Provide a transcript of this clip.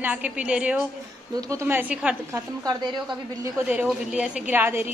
आके पी ले रहे हो दूध को, तुम ऐसे खत्म कर दे रहे हो, कभी बिल्ली को दे रहे हो, बिल्ली ऐसे गिरा दे रही।